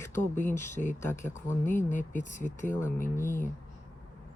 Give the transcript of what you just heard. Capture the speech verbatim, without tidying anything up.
Хто б інший, так як вони, не підсвітили мені.